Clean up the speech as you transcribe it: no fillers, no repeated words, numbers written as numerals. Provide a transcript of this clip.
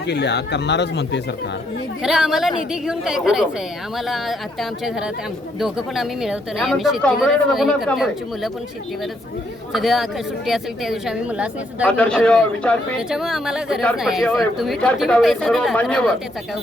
केल्या करणारच म्हणते सरकार. खरं आम्हाला निधी घेऊन काय करायचं आहे? आम्हाला आता आमच्या घरात दोघं पण आम्ही मिळवतो नाही, आम्ही शेतीवरच हे करतो. आमची मुलं पण शेतीवरच सगळं. सुट्टी असेल त्या दिवशी आम्ही मुलासनी सुद्धा घेऊन जातोय. त्याच्यामुळे आम्हाला गरज नाही आहे साहेब. तुम्ही किती पैसा दिला तर आम्हाला त्याचा काय.